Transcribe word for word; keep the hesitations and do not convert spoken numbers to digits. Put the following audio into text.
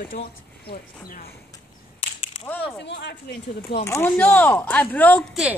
But don't pull it now. Plus, it Oh. won't activate until the bomb's Oh actually on. no! I broke it.